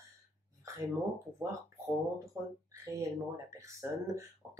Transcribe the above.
Vraiment pouvoir prendre réellement la personne en